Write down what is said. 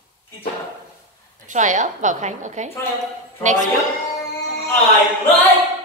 Good job. Try up, Bảo Khánh, okay. Try up. Next Try up. I like.